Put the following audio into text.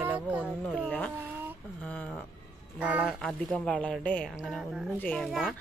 ചിലവോ ഒന്നുമില്ല. അധികം വളയുടെ അങ്ങനെ ഒന്നും ചെയ്യണ്ട.